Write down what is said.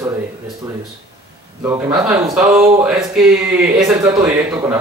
De estudios? Lo que más me ha gustado es que es el trato directo con la